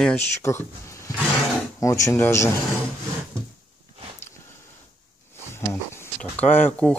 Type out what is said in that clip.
Ящиках. Очень даже. Вот такая кухня.